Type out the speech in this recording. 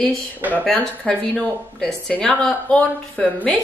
Ich oder Bernd Calvino, der ist 10 Jahre. Und für mich.